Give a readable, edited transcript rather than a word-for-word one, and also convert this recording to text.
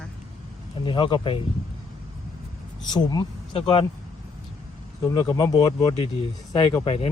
อันนี้เขาก็ไป สุมซะก่อน สุมแล้วก็มาโบดโบดดีๆ ใส่เข้าไปใน